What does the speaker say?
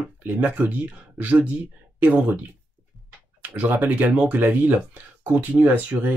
Les mercredis, jeudis et vendredis. Je rappelle également que la ville continue à assurer